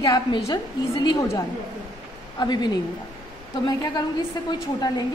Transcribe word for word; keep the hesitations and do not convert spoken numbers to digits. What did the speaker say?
Gap major easily हो जा रहा है, अभी भी नहीं हो रहा। तो मैं क्या करूँगी, इससे कोई छोटा लेंगे।